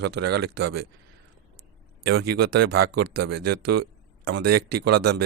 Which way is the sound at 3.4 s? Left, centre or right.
Right.